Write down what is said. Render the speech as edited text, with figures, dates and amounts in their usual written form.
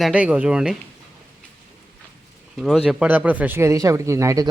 అంటే ఇగో చూడండి, రోజు ఎప్పటికప్పుడు ఫ్రెష్గా తీసి వాటికి నైట్.